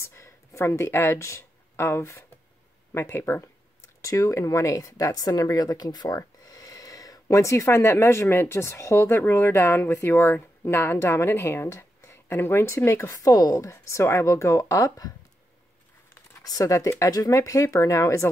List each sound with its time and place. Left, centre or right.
0.0 s speech: left
4.0 s speech: left
16.4 s speech: left